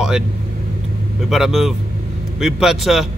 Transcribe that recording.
We better move. We better.